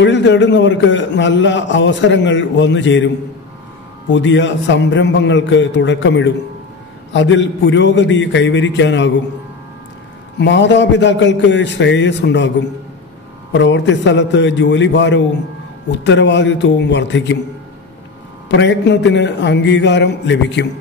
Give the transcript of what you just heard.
തൊഴിൽ തേടുന്നവർക്ക് നല്ല അവസരങ്ങൾ വന്നു ചേരും. പുതിയ സംരംഭങ്ങൾക്ക് തുടക്കമിടും. അതിൽ പുരോഗതി കൈവരിക്കാനാകും. മാതാപിതാക്കൾക്ക് ശ്രേയസ്സുണ്ടാകും. പ്രവൃത്തി സ്ഥലത്ത് ജോലിഭാരവും ഉത്തരവാദിത്വവും വർദ്ധിക്കും. പ്രയത്നത്തിന് അംഗീകാരം ലഭിക്കും.